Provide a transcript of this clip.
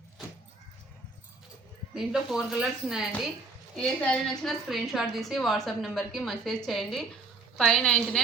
దీంట్లో four colours ఉన్నాయండి. ఏ శారీ నచ్చినా స్క్రీన్ షాట్ తీసి వాట్సాప్ నెంబర్కి మెసేజ్ చేయండి. 599.